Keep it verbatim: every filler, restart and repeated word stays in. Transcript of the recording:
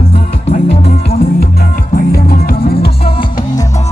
Bailemos con el tucán, bailemos con el lazo, bailemos.